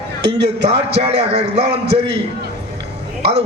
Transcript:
இங்கே தார்ச்சாலையாக இருந்தாலும் சரி, அது.